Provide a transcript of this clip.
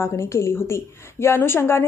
मागणी केली होती. या अनुषंगाने.